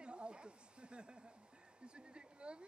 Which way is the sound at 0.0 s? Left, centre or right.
Right.